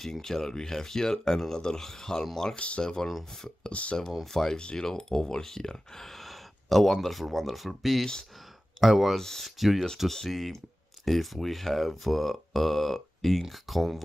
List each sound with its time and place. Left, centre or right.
0.0 s speech: centre
2.5 s speech: left
2.8 s speech: centre
3.1 s speech: centre
8.0 s speech: centre
8.8 s speech: centre
9.2 s speech: centre
9.6 s speech: centre